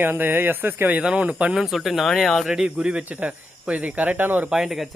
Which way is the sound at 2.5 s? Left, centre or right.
Centre.